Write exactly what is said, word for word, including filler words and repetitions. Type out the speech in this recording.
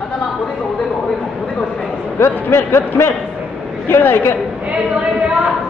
頭、おでこ、おでこ、おでこ、おでこ地面。グッと決める、グッと決める。いけるならいけ。